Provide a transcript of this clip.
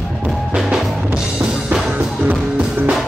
(no speech)